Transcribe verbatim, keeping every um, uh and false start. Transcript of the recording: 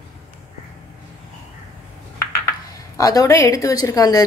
அதோட எடுத்து வச்சுருக்க அந்த